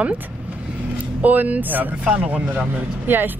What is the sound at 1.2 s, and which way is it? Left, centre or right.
Speech, right.